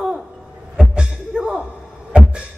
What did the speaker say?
No.